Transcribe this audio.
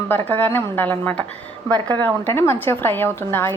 బరకగానే ఉండాలన్నమాట. బరకగా ఉంటేనే మంచిగా ఫ్రై అవుతుంది ఆయిల్.